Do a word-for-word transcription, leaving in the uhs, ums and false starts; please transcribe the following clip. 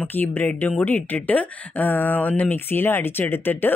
നമുക്ക് ഈ ബ്രെഡും കൂടി ഇട്ടിട്ട് ഒന്ന് മിക്സിയിൽ അടിച്ചെടുത്തിട്ട്.